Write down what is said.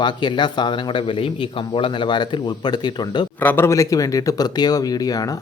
ബാക്കി എല്ലാ സാധനങ്ങളുടെ വിലയും ഈ കമ്പോള നിലവാരത്തിൽ ഉൾപ്പെടുത്തിയിട്ടുണ്ട്. റബ്ബർ വിലയ്ക്ക് വേണ്ടിയിട്ട് പ്രത്യേക വീഡിയോ ആണ്.